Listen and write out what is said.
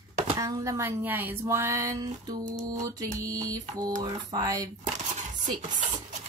Ang laman niya is 1, 2, 3, 4, 5, 6.